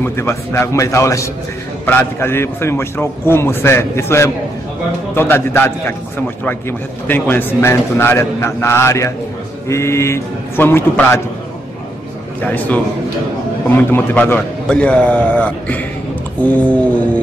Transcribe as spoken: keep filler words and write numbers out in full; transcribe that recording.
Motivação, algumas aulas práticas, e você me mostrou como ser. Isso é toda a didática que você mostrou aqui, você tem conhecimento na área, na, na área e foi muito prático. Já isso foi muito motivador. Olha, o